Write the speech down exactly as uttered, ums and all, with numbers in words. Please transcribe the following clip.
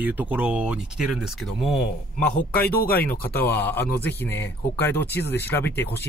いうところに来てるんですけども、まあ、北海道外の方は、あの、ぜひね、北海道地図で調べてほしい。